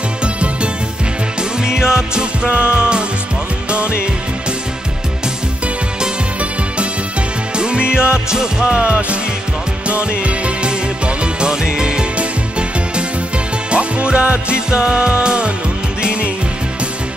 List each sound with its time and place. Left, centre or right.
0.2 s music: right
1.6 s music: centre
2.4 s music: right
7.5 s music: right
8.8 s music: right